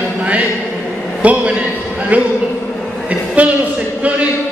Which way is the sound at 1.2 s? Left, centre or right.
Right.